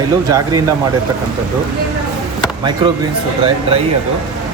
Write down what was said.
ಜಾಗ್ರಿಯಿಂದ ಮಾಡಿರ್ತಕ್ಕಂಥದ್ದು. Microgreens dry dry ಅದು.